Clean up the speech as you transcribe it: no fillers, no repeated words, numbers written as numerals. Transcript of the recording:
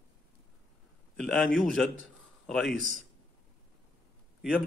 الآن يوجد رئيس. يبدو.